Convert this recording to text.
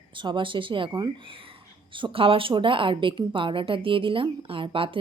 সবার শেষে এখন খাবার সোডা আর বেকিং পাউডারটা দিয়ে দিলাম। আর পাত্রের